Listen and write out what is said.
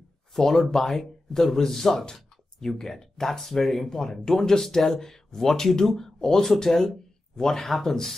followed by the result you get. That's very important. Don't just tell what you do, also tell what happens.